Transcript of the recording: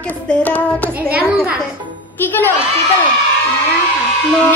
¿Qué será? ¿Qué será? ¿Qué será? ¿Qué color? ¿Qué color? Naranja. No.